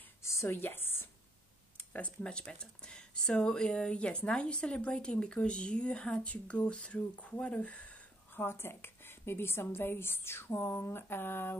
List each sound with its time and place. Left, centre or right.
0.2 s a woman's voice: left
0.6 s a woman's voice: left
1.8 s speech: left
8.4 s a woman's voice: left